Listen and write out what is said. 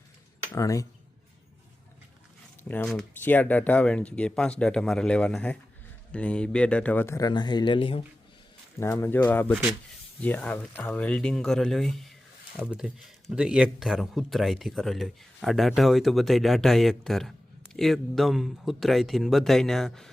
આણે. ને આમાં ચાર ડાટા આવે એની જગ્યાએ પાંચ ડાટા મારે લેવાના છે, એટલે એ બે ડાટા વધારાના છે એ લઈ લઉં. ને આમાં જો આ બધું જે આ વેલ્ડિંગ કરેલું હોય, આ બધું બધું એક ધારું હુતરાઈથી કરેલું હોય. આ દાઢા હોય તો બધા દાઢા એક ધારા એકદમ હુતરાઈથી ને બધાયના.